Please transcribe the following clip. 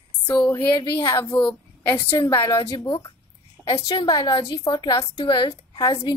So here we have Eastern Biology book. Eastern Biology for class 12th has been